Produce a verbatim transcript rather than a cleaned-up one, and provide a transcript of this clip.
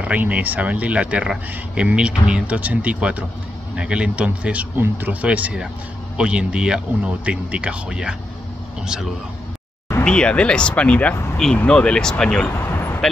Reina Isabel de Inglaterra en mil quinientos ochenta y cuatro. En aquel entonces un trozo de seda, hoy en día una auténtica joya. Un saludo. Día de la Hispanidad y no del español. Tal